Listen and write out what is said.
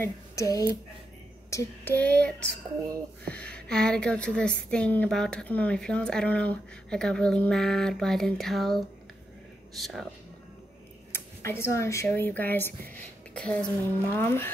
A day today at school, I had to go to this thing about talking about my feelings. I don't know, I got really mad, but I didn't tell. So I just want to show you guys because my mom